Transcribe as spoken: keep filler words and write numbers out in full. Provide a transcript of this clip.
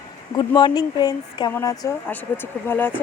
Good morning friends, কেমন আছো? আশা করছি খুব ভালো আছো।